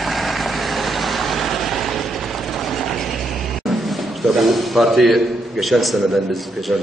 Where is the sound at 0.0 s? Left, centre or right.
Centre.